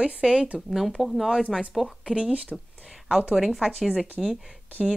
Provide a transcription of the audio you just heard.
Feito, não por nós, mas por Cristo. A autora enfatiza aqui que